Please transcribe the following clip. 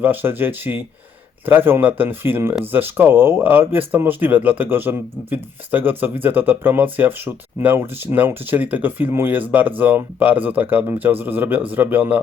Wasze dzieci trafią na ten film ze szkołą, a jest to możliwe, dlatego że z tego, co widzę, to ta promocja wśród nauczycieli tego filmu jest bardzo, bardzo taka, bym powiedział, zrobiona.